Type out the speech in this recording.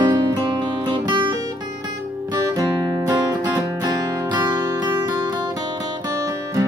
(no speech)